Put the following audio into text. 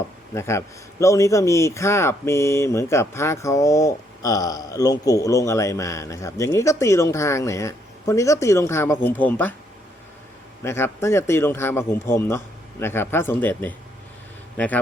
นะครับแล้วองค์นี้ก็มีคาบมีเหมือนกับพระเขา ลงกุลงอะไรมานะครับ อย่างนี้ก็ตีลงทางไหนฮะคนนี้ก็ตีลงทางบางขุนพรหมปะ นะครับน่าจะตีลงทางบางขุนพรหมเนาะนะครับ พระสมเด็จนี่ นะครับ